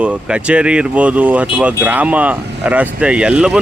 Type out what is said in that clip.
ಕಚೇರಿ ಇರ್ಬೋದು ಅಥವಾ ಗ್ರಾಮ ರಸ್ತೆ ಎಲ್ಲವನ್ನು.